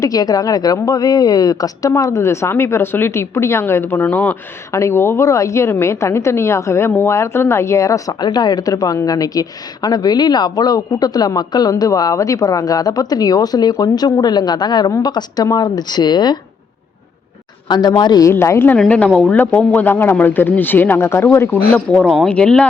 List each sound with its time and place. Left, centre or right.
0.0 s a woman's voice: left
4.0 s speech: left
4.7 s a woman's voice: left
8.2 s a woman's voice: left
15.0 s speech: left
17.7 s speech: left
18.3 s a woman's voice: left
18.9 s a woman's voice: centre; by 21.6 s left
21.7 s speech: centre